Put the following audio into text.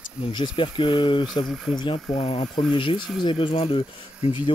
Donc j'espère que ça vous convient pour un premier jet. Si vous avez besoin d'une vidéo